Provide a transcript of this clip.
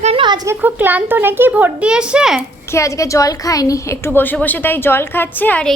কেন আজকে খুব ক্লান্ত নাকি ভোট দিয়ে এসে? খেয়ে আজকে জল খায়নি, একটু বসে বসে তাই জল খাচ্ছে। আর।